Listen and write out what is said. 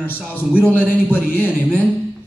Ourselves, and we don't let anybody in, amen?